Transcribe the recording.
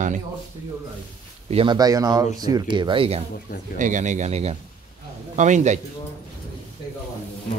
Ugye, mert bejön a szürkével, igen. Igen. Na mindegy.